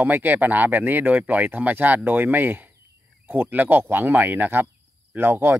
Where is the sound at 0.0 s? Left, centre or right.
Right.